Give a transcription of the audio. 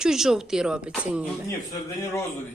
Чуть жовтий робиться ніби. Ні, всередині розовий.